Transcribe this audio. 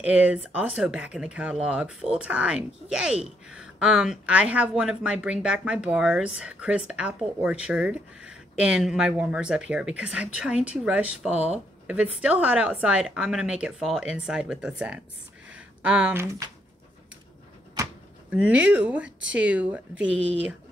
Is also back in the catalog full time. Yay! I have one of my Bring Back My Bars Crisp Apple Orchard in my warmers up here because I'm trying to rush fall. If it's still hot outside, I'm going to make it fall inside with the scents. New to the